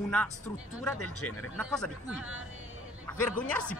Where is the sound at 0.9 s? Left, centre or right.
Left.